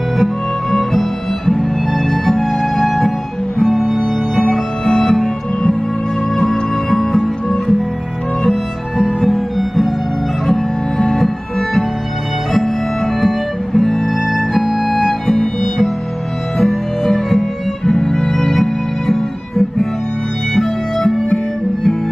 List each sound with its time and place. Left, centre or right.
1.4 s music: centre
5.0 s music: centre
9.2 s music: centre
11.0 s music: centre
13.2 s music: centre
14.9 s music: centre
16.5 s music: centre
18.0 s music: centre
18.5 s music: centre
19.1 s guitar: centre
20.5 s music: centre